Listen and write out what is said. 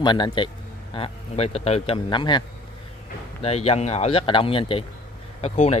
Mình anh chị. Quay từ từ cho mình nắm ha. Đây dân ở rất là đông nha anh chị. Ở khu này.